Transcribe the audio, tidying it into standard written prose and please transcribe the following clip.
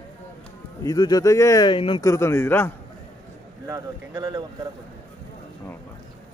ಇದು ಜೊತೆಗೆ ಇನ್ನೊಂದು ಕರು ತಂದಿದ್ದೀರಾ? ಇಲ್ಲ, ಅದು ಕೆಂಗಲಲ್ಲೇ ಒಂದು ಕರ. ಹೌದಾ?